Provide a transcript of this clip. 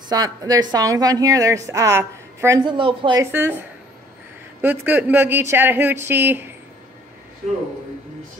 There's songs on here. There's Friends in Low Places, Boot Scootin' Boogie, Chattahoochee. So,